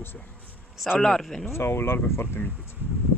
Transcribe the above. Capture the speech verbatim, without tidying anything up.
Sau larve, nu? Sau larve foarte micuțe.